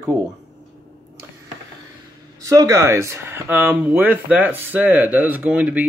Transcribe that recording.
Cool. So guys, with that said, that is going to be